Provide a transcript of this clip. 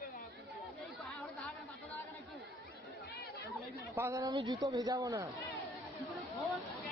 পাশান আমি জুতো ভেজাবো না।